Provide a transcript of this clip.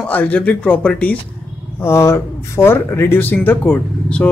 Algebraic properties for reducing the code. So